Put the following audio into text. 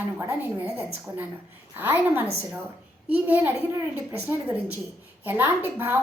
కూడా నేను వినదలుచుకున్నాను. ఆయన మనసులో ఈ నేను అడిగినటువంటి ప్రశ్నల గురించి ఎలాంటి భావం.